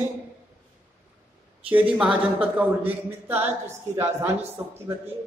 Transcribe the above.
चेदी महाजनपद का उल्लेख मिलता है, जिसकी राजधानी सुक्तिवती।